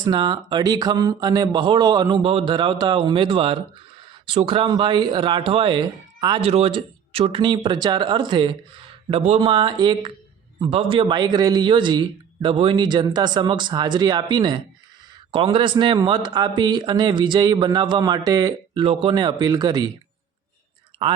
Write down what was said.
ના અડીખમ અને બહોળો અનુભવ ધરાવતા ઉમેદવાર સુખરામભાઈ રાઠવાએ આજ રોજ ચૂંટણી પ્રચાર અર્થે ડભોઈમાં એક ભવ્ય બાઇક રેલી યોજી ડભોઈની જનતા સમક્ષ હાજરી આપીને કોંગ્રેસને મત આપી અને વિજયી બનાવવા માટે લોકોને અપીલ કરી. આ.